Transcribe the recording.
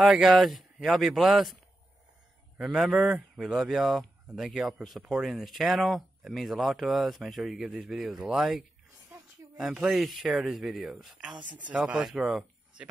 Alright guys, y'all be blessed. Remember, we love y'all. And thank y'all for supporting this channel. It means a lot to us. Make sure you give these videos a like. And please share these videos. Allison says bye. Help us grow.